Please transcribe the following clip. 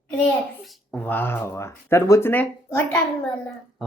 Grapes. વાહ વાહ. તરબૂચને? Watermelon.